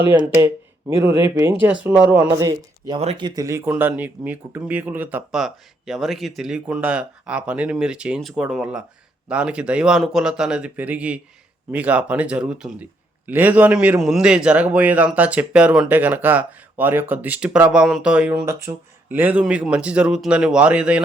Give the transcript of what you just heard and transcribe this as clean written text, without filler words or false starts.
అంటే మీరు రేపు ఏం చేస్తున్నారు అన్నది ఎవరికీ తెలియకుండా, మీ కుటుంబీకులకు తప్ప ఎవరికీ తెలియకుండా ఆ పనిని మీరు చేయించుకోవడం వల్ల దానికి దైవ అనుకూలత అనేది పెరిగి మీకు ఆ పని జరుగుతుంది. లేదు అని మీరు ముందే జరగబోయేదంతా చెప్పారు అంటే కనుక వారి యొక్క దిష్టి ప్రభావంతో అయి ఉండొచ్చు, లేదు మీకు మంచి జరుగుతుందని వారు ఏదైనా.